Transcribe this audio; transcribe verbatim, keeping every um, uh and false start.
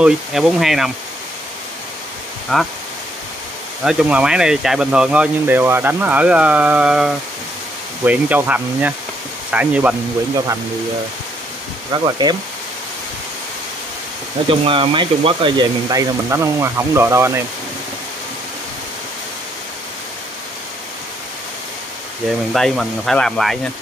E bốn hai nằm. Đó. Nói chung là máy này chạy bình thường thôi, nhưng đều đánh ở uh, huyện Châu Thành nha, xã Nhị Bình, huyện Châu Thành thì uh, rất là kém. Nói chung uh, máy Trung Quốc về miền Tây là mình đánh không, không được đâu anh em. Về miền Tây mình phải làm lại nha.